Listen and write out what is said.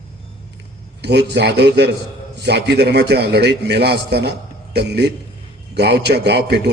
तो जाधव जर जाती धर्माच्या लढाईत मेला असताना दंगलीत गावच्या गाव पेटवून.